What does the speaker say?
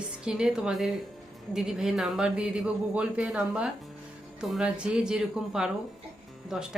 স্ক্রিনে তোমাদের দিদিভাইয়ের নাম্বার দিয়ে দিব, Google pay number. তোমরা যে যেরকম পারো 10 টাকা।